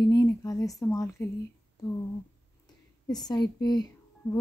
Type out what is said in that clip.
नहीं निकाले इस्तेमाल के लिए। तो इस साइड पे।